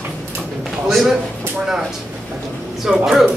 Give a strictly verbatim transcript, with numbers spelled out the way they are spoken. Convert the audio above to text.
Believe it or not. So proof.